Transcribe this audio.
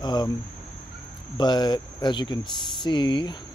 But as you can see,